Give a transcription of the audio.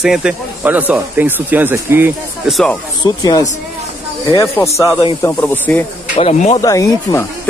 Center. Olha só, tem sutiãs aqui. Pessoal, sutiãs reforçado aí então para você. Olha, moda íntima.